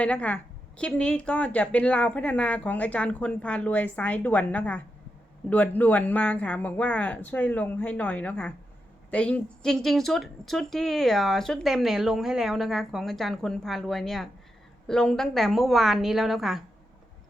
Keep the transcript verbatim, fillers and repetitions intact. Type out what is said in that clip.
นะคะ คลิปนี้ก็จะเป็นลาวพัฒนาของอาจารย์คนพารวยสายด่วนนะคะ ด่วนด่วนมาค่ะ บอกว่าช่วยลงให้หน่อยเนาะค่ะ แต่จริงๆชุดชุดที่ชุดเต็มเนี่ยลงให้แล้วนะคะ ของอาจารย์คนพารวยเนี่ย ลงตั้งแต่เมื่อวานนี้แล้วนะคะ